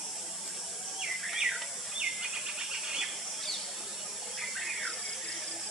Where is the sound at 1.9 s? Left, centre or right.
Right.